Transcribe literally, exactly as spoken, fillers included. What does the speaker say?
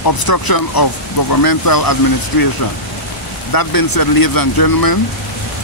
Obstruction of governmental administration. That being said, ladies and gentlemen,